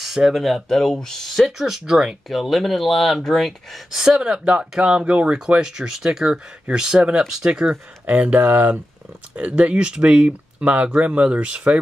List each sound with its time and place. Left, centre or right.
0.0 s a sound: centre
0.3 s speech: centre
1.6 s speech: centre
2.2 s speech: centre
4.0 s speech: centre
8.1 s speech: right